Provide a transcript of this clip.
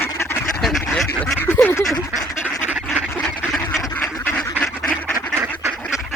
(no speech)